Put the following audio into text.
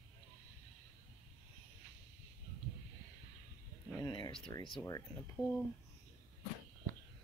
And there's the resort and the pool.